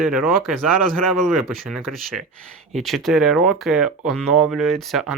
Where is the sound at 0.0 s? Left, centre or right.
Centre.